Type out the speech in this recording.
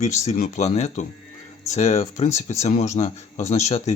Більш сильну планету. Це, в принципі, це можна означати.